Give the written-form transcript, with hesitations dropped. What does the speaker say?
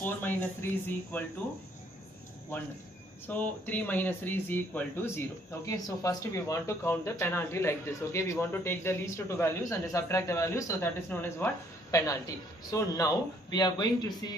4 minus 3 is equal to 1. So 3 minus 3 is equal to 0. Okay, so first we want to count the penalty like this. Okay, we want to take the least two values and subtract the values. So that is known as what? Penalty. So now we are going to see.